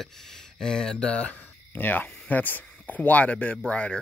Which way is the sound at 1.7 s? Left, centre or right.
Left.